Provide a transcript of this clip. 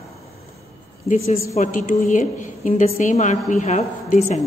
This is 42 here. In the same arc we have this angle.